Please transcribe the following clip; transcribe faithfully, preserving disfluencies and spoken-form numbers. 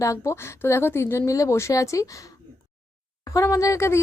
ডাকবো। তো দেখো তিনজন মিলে বসে আছি। এখন আমাদেরকে।